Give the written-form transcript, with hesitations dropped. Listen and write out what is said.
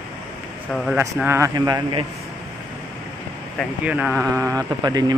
So last na simbahan guys. Thank you na tupad din yung